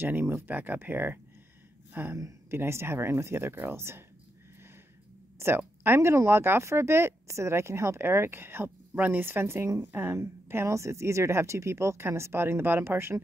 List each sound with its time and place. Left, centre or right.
0.0 s speech: right
2.5 s speech: right
5.4 s speech: right